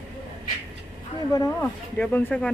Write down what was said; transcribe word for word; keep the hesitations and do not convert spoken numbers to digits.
นี่บ่เนาะเดี๋ยวเบิ่งซะก่อน